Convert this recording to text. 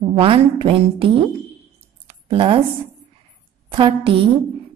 120 plus 30.